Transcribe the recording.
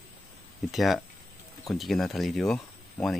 Etia khundi kena dhali dibo. Moikhan.